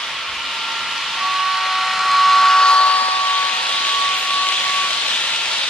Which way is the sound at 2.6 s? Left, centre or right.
Left.